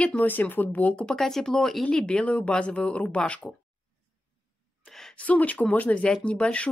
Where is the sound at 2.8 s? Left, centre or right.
Left.